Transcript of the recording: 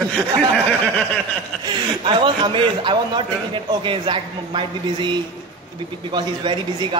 I was amazed. I was not thinking that, okay, Zach might be busy because he's very busy guy.